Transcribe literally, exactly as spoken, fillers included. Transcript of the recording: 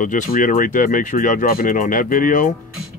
So just reiterate that, make sure y'all dropping it on that video.